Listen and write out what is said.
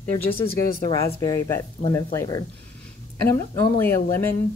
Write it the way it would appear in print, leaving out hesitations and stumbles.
They're just as good as the raspberry, but lemon flavored. And I'm not normally a lemon